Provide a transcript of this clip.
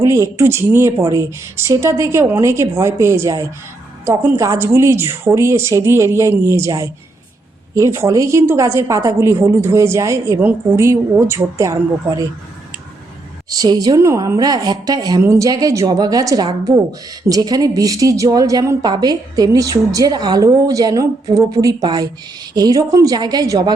একটু ঝিমিয়ে পড়ে, সেটা দেখে অনেকে ভয় পেয়ে যায়। তখন গাছগুলি সরিয়ে শেডি এরিয়ায় নিয়ে যায়। এর ফলেই কিন্তু গাছের পাতাগুলি হলুদ হয়ে যায় এবং কুঁড়ি ও ঝরতে আরম্ভ করে। সেই জন্য আমরা একটা এমন জায়গায় জবা গাছ রাখবো যেখানে বৃষ্টির জল যেমন পাবে, তেমনি সূর্যের আলোও যেন পুরোপুরি পায়। এই রকম জায়গায় জবা।